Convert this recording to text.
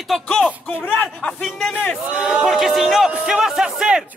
Tocó cobrar a fin de mes, porque si no, ¿qué vas a hacer?